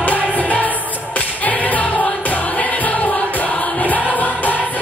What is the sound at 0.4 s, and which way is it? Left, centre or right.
Music, left.